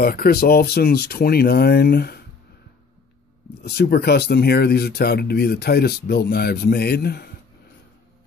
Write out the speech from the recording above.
Chris Alfson's 29 super custom here. These are touted to be the tightest built knives made.